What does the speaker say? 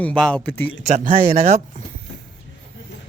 บ่าวปิติจัดให้นะครับ